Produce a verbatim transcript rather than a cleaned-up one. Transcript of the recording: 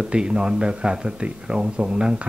ตินอนแบบขาดสติพระองค์ทรงนั่ง